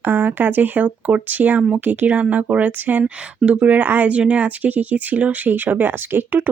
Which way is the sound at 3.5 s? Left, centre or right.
Right.